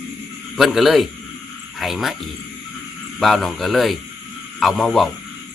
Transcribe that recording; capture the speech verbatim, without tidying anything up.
เพิ่นก็เลย ให้มาอีก บ่าวหนองก็เลย เอามาเว้า